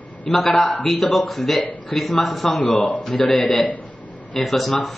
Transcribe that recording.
今からビートボックスでクリスマスソングをメドレーで演奏します。